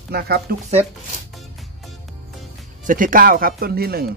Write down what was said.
นะครับทุกเซต เซตที่ 9 ครับต้นที่ 1